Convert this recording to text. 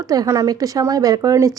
তো এখন আমি একটু সময় বের করে নিচ্ছি।